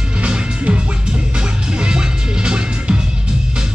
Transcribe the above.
Wicked, wicked, wicked, wicked, wicked.